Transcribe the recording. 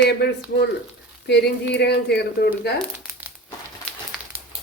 Table spoon പെരിഞ്ജീരകം ചേർത്ത് കൊടുക്കുക.